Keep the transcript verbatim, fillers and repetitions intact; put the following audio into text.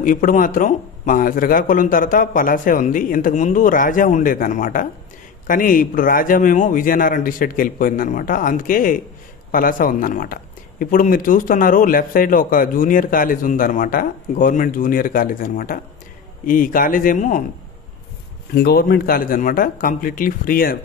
ఇప్పుడు మాత్రం మా శ్రీకాకుళం తర్వాత పలాసే ఉంది. ఇంతకుముందు రాజా ఉండేది అనమాట, కానీ ఇప్పుడు రాజా మేము విజయనగరం డిస్ట్రిక్ట్కి వెళ్ళిపోయింది అనమాట. అందుకే పలాస ఉందన్నమాట. ఇప్పుడు మీరు చూస్తున్నారు లెఫ్ట్ సైడ్లో ఒక జూనియర్ కాలేజ్ ఉందన్నమాట, government junior college అనమాట. ఈ కాలేజ్ ఏమో గవర్నమెంట్ కాలేజ్ అనమాట, కంప్లీట్లీ ఫ్రీ.